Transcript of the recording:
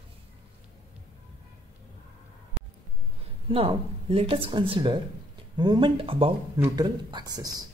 Now let us consider moment about neutral axis.